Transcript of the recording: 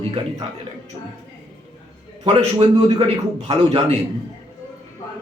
অধিকারী তাদের একজন। ফলে শুভেন্দু অধিকারী খুব ভালো জানেন।